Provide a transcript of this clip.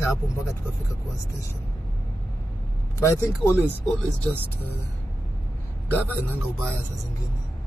Hapo mpaka tukafika kwa station. But I think always, always just gava inanga ubaya saa zingine.